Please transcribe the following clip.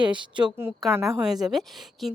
চোখ মুখ কানা হয়ে যাবে। কিন্তু।